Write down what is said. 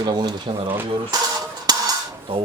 Bunu da kenara alıyoruz.